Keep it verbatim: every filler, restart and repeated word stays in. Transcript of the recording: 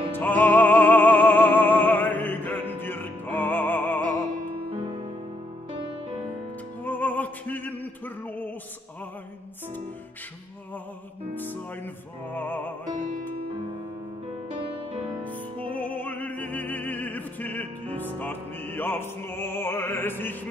Teigen dir gab. Da kinderlos einst schwand sein Weib, so liebte dies das nie aufs Neu sich.